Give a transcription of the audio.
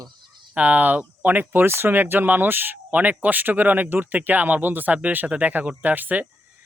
অনেক পরিশ্রমী একজন মানুষ, অনেক কষ্ট করে অনেক দূর থেকে আমার বন্ধু সাব্বিরের সাথে দেখা করতে আসছে।